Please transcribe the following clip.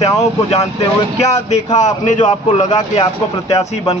को जानते हुए क्या देखा आपने जो आपको लगा कि आपको प्रत्याशी बन?